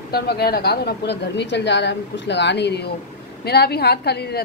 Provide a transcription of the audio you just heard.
वगैरह लगा दो ना, पूरा गर्मी चल जा रहा है, मैं कुछ लगा नहीं रही हूँ। मेरा अभी हाथ खाली नहीं।